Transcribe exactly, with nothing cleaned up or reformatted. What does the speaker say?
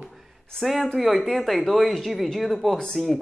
cento e oitenta e dois dividido por cinco.